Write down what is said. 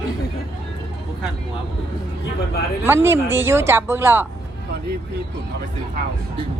ผู้ขั้นหัวผม มันนิ่มดีอยู่จับเบิ่งแล้ว ตอนที่พี่ตุ่นเอาไปซื้อข้าว